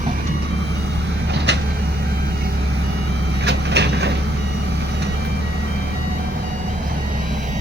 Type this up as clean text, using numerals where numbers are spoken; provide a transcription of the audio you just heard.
(no speech)